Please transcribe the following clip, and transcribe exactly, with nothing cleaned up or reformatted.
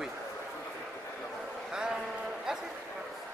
Ah, ah, sí.